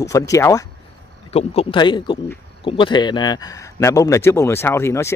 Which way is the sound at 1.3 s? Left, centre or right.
Left.